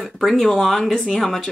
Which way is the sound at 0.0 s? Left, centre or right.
Centre.